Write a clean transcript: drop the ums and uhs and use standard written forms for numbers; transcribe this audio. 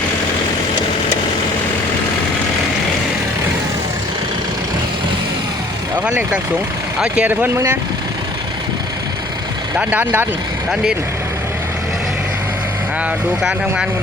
เอาคันเร่งตั้งสูง เอาเจดเพิ่นมึงนะ ดันดันดันดันดิน ดูการทำงานของ